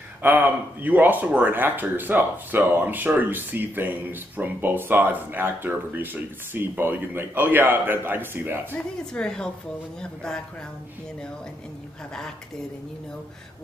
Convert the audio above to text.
You also were an actor yourself, so I'm sure you see things from both sides as an actor, producer. You can see both. You can like, oh yeah, I can see that. I think it's very helpful when you have a background, you know, and you have acted and you know